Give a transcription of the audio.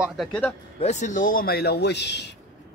واحدة كده، بحيث اللي هو ما يلوش.